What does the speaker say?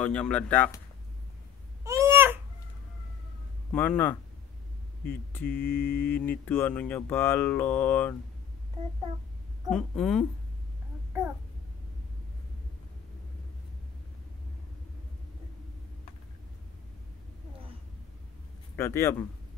Balonnya meledak. Mana? Ini tuh anunya balon. Udah diam.